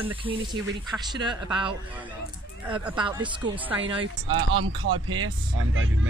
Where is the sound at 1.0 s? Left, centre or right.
Centre.